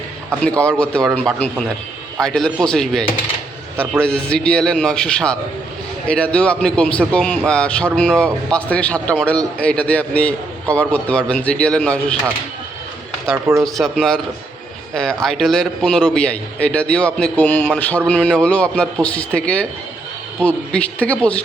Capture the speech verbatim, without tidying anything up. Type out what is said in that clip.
আপনি কভার করতে পারবেন বাটন ফোনের আইটেলের পঁচিশ বিআই। তারপরে জিডিএল এর নয়শো সাত, এটা দিয়েও আপনি কমসে কম আহ, সর্বনিম্ন পাঁচ থেকে সাতটা মডেল এটা দিয়ে আপনি কভার করতে পারবেন, জিডিএল এর নয়শো সাত। তারপরে হচ্ছে আপনার আইটেলের পনেরো বিআই, এটা দিয়েও আপনি কম মানে সর্বনিম্ন হলেও আপনার পঁচিশ থেকে বিশ থেকে পঁচিশ।